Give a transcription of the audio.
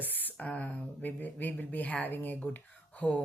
We will be having a good home.